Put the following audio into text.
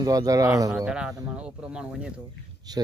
دڙا هڻندو آ. دڙا ته ماڻهو اوپرو ماڻهو وڃي ٿو.